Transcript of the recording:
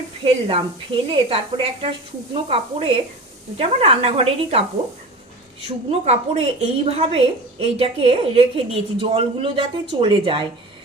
ফেললাম, ফেলে তারপরে একটা শুকনো কাপড়ে, এটা আমার রান্নাঘরেরই কাপড়, শুকনো কাপড়ে এইভাবে এইটাকে রেখে দিয়েছি, জলগুলো যাতে চলে যায়।